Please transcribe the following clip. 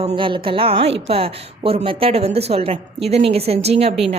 அவங்களுக்கெல்லாம் இப்போ ஒரு மெத்தடை வந்து சொல்கிறேன். இது நீங்கள் செஞ்சீங்க அப்படின்னா.